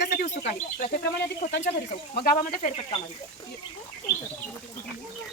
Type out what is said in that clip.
त्यासाठी उत्सुक आहे. प्रथेप्रमाणे आधी खोतांच्या घरी जाऊ, मग गावामध्ये फेरफटका मारू.